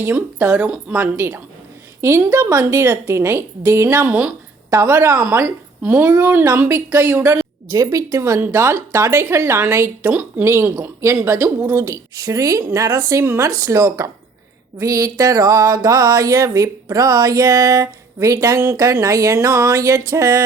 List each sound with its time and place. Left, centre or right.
0.0 s speech: right
0.9 s speech: right
7.7 s music: right
8.4 s speech: right
10.1 s speech: right
10.4 s speech: right
14.8 s music: right